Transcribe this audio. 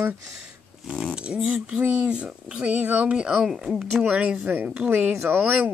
Just please, please, I'll do anything. Please, all I